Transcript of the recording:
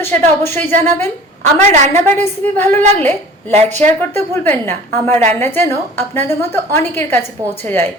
সেটা অবশ্যই জানাবেন। আমার রান্না বা রেসিপি ভালো লাগলে লাইক শেয়ার করতে ভুলবেন না। আমার রান্না যেন আপনাদের মতো অনেকের কাছে পৌঁছে যায়।